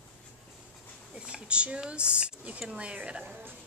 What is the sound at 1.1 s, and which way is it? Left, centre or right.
Speech, right.